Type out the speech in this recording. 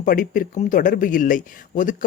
படிப்பிற்கும் தொடர்பு இல்லை. ஒதுக்க.